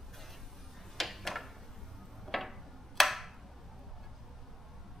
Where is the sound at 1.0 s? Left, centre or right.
Centre.